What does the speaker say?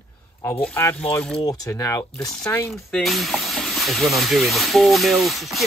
I will add my water. Now, the same thing as when I'm doing the 4 mils, just give